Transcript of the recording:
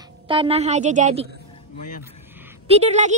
Tanah aja jadi. Lumayan. Tidur lagi.